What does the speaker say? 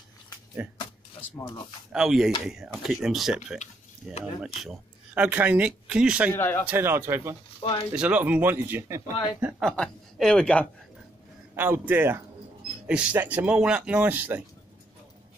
Yeah. That's my lot. Oh, yeah. I'll keep them separate. Yeah, I'll make sure. Okay, Nick, can you say ta-da to everyone? Bye. There's a lot of them wanted you. Bye. Here we go. Oh, dear. He stacked them all up nicely.